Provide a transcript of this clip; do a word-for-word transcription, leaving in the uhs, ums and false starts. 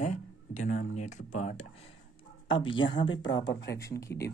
है denominator part. अब यहाँ पे प्रॉपर फ्रैक्शन की।